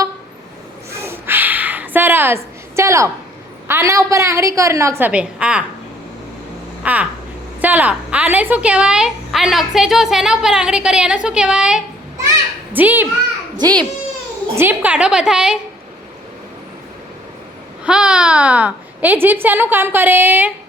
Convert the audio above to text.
સરસ. ચલો, આના ઉપર આંગળી કર નક્ષ. હવે આ. ચલો, આને શું કહેવાય? આ નકશે જો શેના ઉપર આંગળી કરી, એને શું કહેવાય? જીભ. જીભ, જીભ કાઢો બધાય. હા, એ જીભ શેનું કામ કરે?